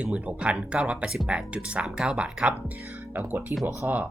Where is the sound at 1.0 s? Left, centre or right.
Centre.